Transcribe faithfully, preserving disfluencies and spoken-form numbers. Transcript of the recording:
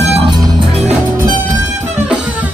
(no speech)